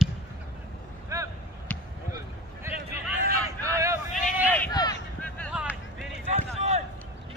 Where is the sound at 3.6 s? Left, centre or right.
Centre.